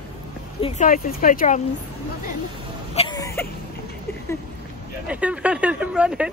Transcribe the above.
You excited to play drums? Running. Running and running.